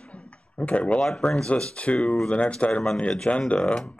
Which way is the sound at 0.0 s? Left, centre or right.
Left.